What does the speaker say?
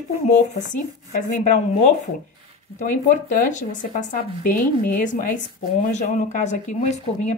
Tipo um mofo, assim, faz lembrar um mofo. Então, é importante você passar bem mesmo a esponja, ou no caso aqui, uma escovinha.